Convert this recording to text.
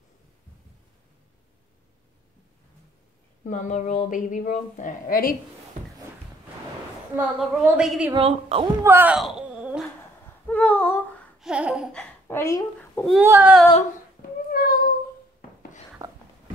Mama roll, baby roll. All right, ready? Mama roll, baby roll. Whoa! Roll. Ready? Whoa! Roll.